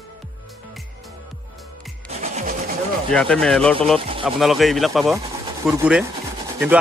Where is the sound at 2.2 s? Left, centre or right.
Right.